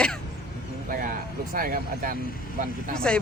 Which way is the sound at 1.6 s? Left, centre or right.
Right.